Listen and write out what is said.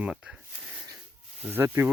За пів.